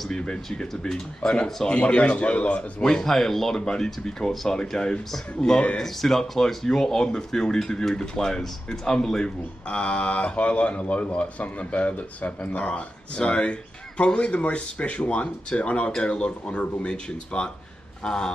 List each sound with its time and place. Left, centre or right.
0.1 s speech: left
1.7 s speech: left
2.8 s speech: centre
5.8 s speech: centre